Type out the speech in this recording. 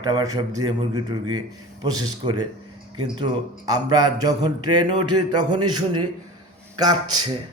টাবার সব দিয়ে মুরগি টুরগি প্রসেস করে। কিন্তু আমরা যখন ট্রেনে উঠি তখনই শুনি কাঁদছে।